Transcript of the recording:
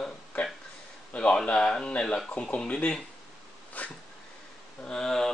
Các gọi là anh này là khùng khùng điên điên.